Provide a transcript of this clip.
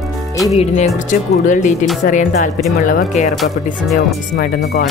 ഈ വീടിനെക്കുറിച്ച് കൂടുതൽ ഡീറ്റെയിൽസ് അറിയാൻ താല്പര്യമുള്ളവർ കെയർ പ്രോപ്പർട്ടീസിന്റെ ഓഫീസുമായിട്ടൊന്ന്.